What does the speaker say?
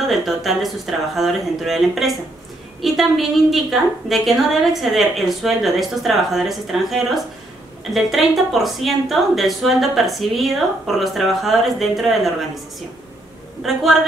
Del total de sus trabajadores dentro de la empresa. Y también indican de que no debe exceder el sueldo de estos trabajadores extranjeros del 30% del sueldo percibido por los trabajadores dentro de la organización. Recuerden.